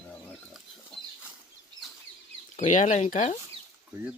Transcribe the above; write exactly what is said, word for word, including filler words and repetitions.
కొయ్యాలా ఇంకా? కొయ్యొద్దు.